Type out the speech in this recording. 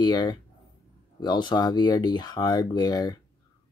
Here we also have here the hardware.